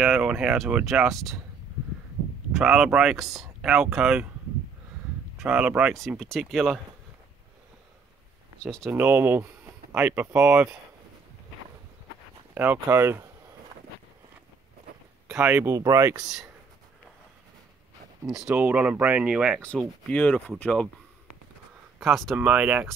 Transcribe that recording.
On how to adjust trailer brakes, Alko trailer brakes in particular. Just a normal 8x5 Alko cable brakes installed on a brand new axle. Beautiful job, custom made axle.